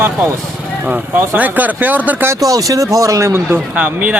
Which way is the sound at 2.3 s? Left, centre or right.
Right.